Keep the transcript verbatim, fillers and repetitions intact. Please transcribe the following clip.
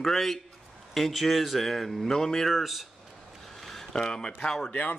Great, inches and millimeters. Uh, my power down.